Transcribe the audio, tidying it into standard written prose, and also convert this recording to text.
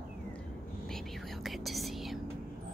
Maybe we'll get to see him.